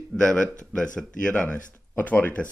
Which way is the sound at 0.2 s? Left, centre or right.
Centre.